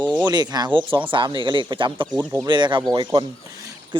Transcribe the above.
เลข5623นี่ก็เลขประจำตระกูลผมเลยนะครับบอกไว้ก่อน คือ